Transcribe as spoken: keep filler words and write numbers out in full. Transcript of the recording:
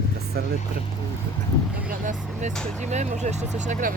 Dobra, nas, my schodzimy, może jeszcze coś nagramy.